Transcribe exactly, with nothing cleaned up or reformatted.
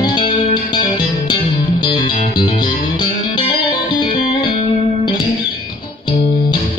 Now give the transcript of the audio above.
(no speech)